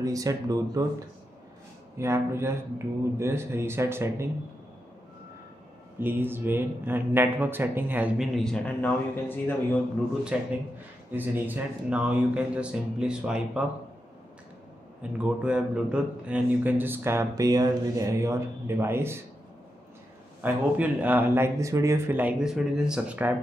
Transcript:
Reset Bluetooth, you have to just do this reset setting. Please wait, and network setting has been reset. And now you can see that your Bluetooth setting is reset. Now you can just simply swipe up and go to your Bluetooth, and you can just pair with your device. I hope you like this video. If you like this video, then subscribe.